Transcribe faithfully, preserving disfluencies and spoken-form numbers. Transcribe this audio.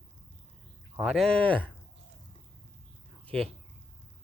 ขอเด้อ โอเค